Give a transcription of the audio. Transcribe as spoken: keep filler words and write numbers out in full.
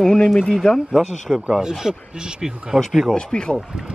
Hoe neem je die dan? Dat is een schubkarper. Dit is een spiegelkarper. Oh, spiegel. Een spiegel.